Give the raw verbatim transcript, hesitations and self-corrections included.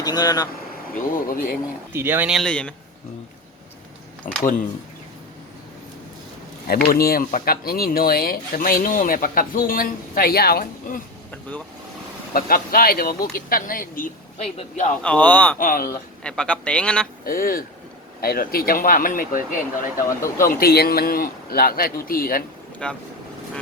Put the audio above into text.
จริงแล้วเนาะ อยู่ก็พี่ไอ้เนี่ย ตีเดียวไม่แน่นเลยใช่ไหม อืมบางคนไอ้โบเนี่ยประกับนี่นี่หน่อยแต่ไม่นู่แม่ประกับสูงงั้นใส่ยาวงั้นอืม มันบื้อวะ ประกับใกล้แต่ว่าโบกิตันให้ดีบใส่แบบยาว อ๋อ อ๋อเหรอ ไอ้ปากกับเตงอะนะ เออไอ้รถที่จังว่ามันไม่ค่อยเก่งเท่าไรแต่ว่าตรงที่มันหลากได้ทุกที่กัน ครับ